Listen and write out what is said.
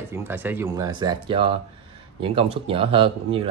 Chúng ta sẽ dùng sạc cho những công suất nhỏ hơn cũng như là.